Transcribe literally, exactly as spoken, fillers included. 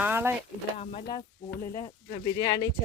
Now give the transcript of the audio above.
നാളെ ഇത് അമല സ്കൂളിലെ ബിരിയാണി.